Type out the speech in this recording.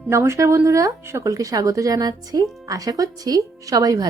নমস্কার বন্ধুরা, সকলকে স্বাগত জানাচ্ছি। আশা করছি সবাই ভালো।